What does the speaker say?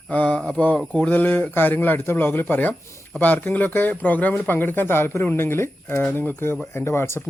അപ്പോൾ കൂടുതൽ കാര്യങ്ങൾ അടുത്ത വ്ളോഗിൽ പറയാം. അപ്പോൾ ആർക്കെങ്കിലുമൊക്കെ പ്രോഗ്രാമിൽ പങ്കെടുക്കാൻ താല്പര്യമുണ്ടെങ്കിൽ നിങ്ങൾക്ക് എന്റെ വാട്സപ്പ്